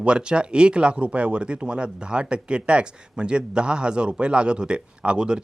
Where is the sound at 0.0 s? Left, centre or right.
Centre.